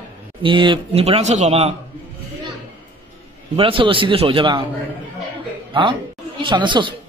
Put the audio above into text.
你不上厕所吗？你不上厕所洗洗手去吧？啊？你上那厕所。